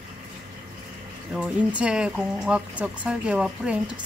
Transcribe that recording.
인체공학적 설계와 프레임 특성.